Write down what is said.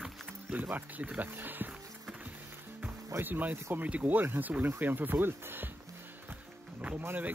Skulle varit lite bättre. Det var ju synd man inte kom ut igår när solen sken för fullt. Men då går man iväg.